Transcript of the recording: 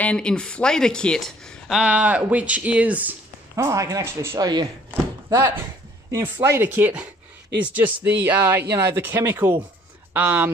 An Inflater kit, which is, oh, I can actually show you that. The inflator kit is just the, you know, the chemical